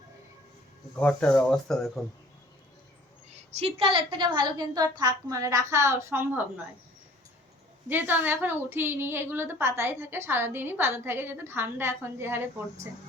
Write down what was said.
ঘরটার অবস্থা দেখুন। শীতকালের থেকে ভালো কিন্তু আর থাক মানে রাখা সম্ভব নয়, যেহেতু আমি এখন উঠিনি। এগুলো তো পাতাই থাকে, সারাদিনই পাতা থাকে, যেহেতু ঠান্ডা এখন যে হারে পড়ছে।